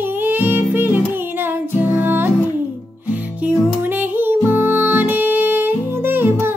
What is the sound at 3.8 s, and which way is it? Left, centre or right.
Music, right.